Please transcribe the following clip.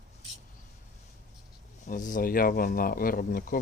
Заявлена виробником.